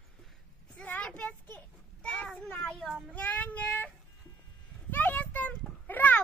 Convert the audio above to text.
Wszystkie pieski też mają. Nie, nie. Ja jestem.